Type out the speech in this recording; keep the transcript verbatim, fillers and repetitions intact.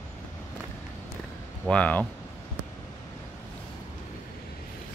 Wow.